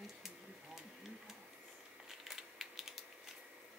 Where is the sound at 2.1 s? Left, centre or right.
Centre.